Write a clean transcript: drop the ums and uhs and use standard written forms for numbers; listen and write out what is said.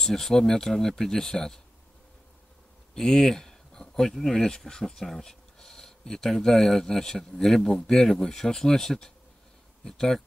Снесло метров на 50. И, хоть, ну, речка шустрая очень. И тогда я, значит, гребу к берегу, еще сносит. И так.